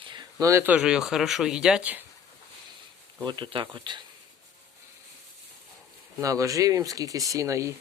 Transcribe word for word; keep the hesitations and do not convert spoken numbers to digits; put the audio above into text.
Но вони тоже його хорошо їдять. Вот отак от. Наложив їм скільки сіна і.